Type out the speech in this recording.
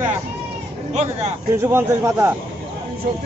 350 মাথা।